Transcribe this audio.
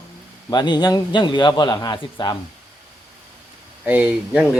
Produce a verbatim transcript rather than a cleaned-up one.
บัดนี้ยังยังเหลือบ่ล่ะห้าสิบสาม ไอ้ยังเหลือ